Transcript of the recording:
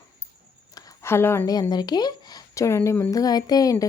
Hello అండి అందరికీ. చూడండి, ముందుగా అయితే.